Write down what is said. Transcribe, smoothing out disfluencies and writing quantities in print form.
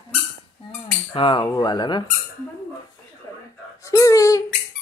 हाँ वो वाला ना।